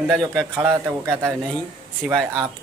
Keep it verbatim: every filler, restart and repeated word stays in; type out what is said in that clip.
बंदा जो खड़ा रहता है वो कहता है नहीं, सिवाय आप।